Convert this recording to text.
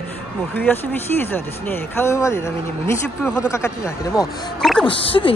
もう冬休みシーズンはですね、買うまでのためにもう20分ほどかかってたんだけども、ここもすぐに。